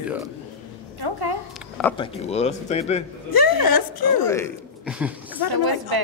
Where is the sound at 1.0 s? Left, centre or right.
Right.